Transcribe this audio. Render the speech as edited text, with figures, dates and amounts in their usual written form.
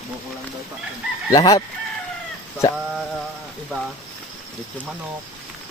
Buko lang daw sa akin. Lahat. Sa iba, lechon manok.